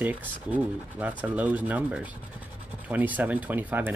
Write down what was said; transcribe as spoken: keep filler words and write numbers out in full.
Six. Ooh, lots of low numbers. twenty-seven, twenty-five, and